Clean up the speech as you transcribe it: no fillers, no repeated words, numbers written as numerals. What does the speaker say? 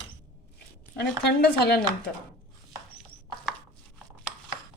आणि थंड झाल्यानंतर.